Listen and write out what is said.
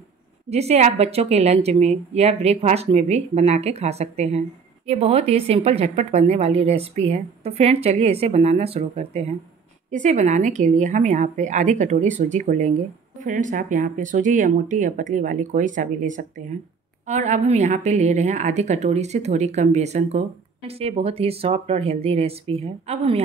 जिसे आप बच्चों के लंच में या ब्रेकफास्ट में भी बना के खा सकते हैं। ये बहुत ही सिंपल झटपट बनने वाली रेसिपी है। तो फ्रेंड्स चलिए इसे बनाना शुरू करते हैं। इसे बनाने के लिए हम यहाँ पे आधी कटोरी सूजी को लेंगे। तो फ्रेंड्स आप यहाँ पे सूजी या मोटी या पतली वाली कोई सा भी ले सकते हैं। और अब हम यहाँ पे ले रहे हैं आधी कटोरी से थोड़ी कम बेसन को। फ्रेंड्स ये बहुत ही सॉफ्ट और हेल्दी रेसिपी है। अब हम